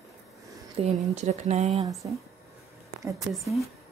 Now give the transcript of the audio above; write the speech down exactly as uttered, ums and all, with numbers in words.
तीन इंच रखना है यहाँ से अच्छे से।